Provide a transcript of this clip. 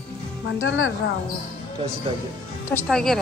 མན་ཌ་ལ་ར་འོ། བཀྲ་ཤིས་རྟགས་བརྒྱད། བཀྲ་ཤིས་རྟགས་བརྒྱད་རེད།